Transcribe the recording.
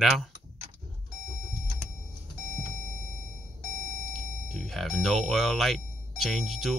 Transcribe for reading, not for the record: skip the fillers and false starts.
Now, if you have no oil light, change to